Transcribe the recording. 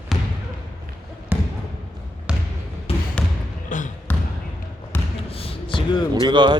지금 우리가.